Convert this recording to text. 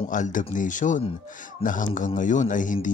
AlDub Nation na hanggang ngayon ay hindi